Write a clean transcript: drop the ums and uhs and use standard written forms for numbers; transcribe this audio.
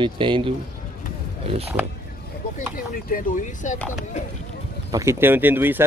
Nintendo, olha só. É bom quem tem o Nintendo Wii serve também. Pra quem tem o Nintendo Wii serve.